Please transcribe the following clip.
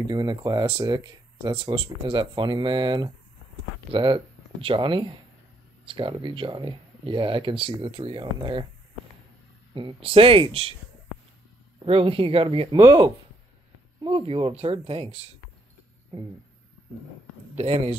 Doing the classic. Is that supposed to be, is that Funny Man? Is that Johnny? It's got to be Johnny. Yeah, I can see the 3 on there. Sage! Really, you got to be... Move! Move, you little turd. Thanks. Danny's